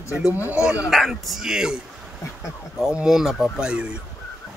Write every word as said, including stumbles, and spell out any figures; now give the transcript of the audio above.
Lelo monde entier baomona papa Yoyo.